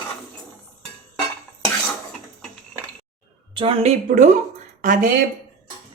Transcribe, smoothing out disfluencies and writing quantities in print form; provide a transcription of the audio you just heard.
చూడండి, ఇప్పుడు అదే.